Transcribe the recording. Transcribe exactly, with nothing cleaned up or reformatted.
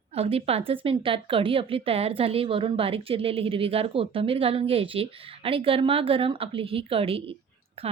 अगदी पाचच मिनिटात कढी आपली तयार झाली. वरून बारीक चिरलेली हिरवीगार कोथिंबीर घालून घ्यायची आणि गरमागरम आपली ही कढी. खा.